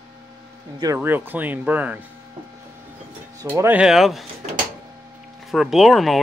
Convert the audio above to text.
and get a real clean burn. So what I have for a blower motor.